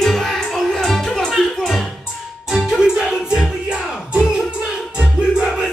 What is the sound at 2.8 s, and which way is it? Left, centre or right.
Music, centre.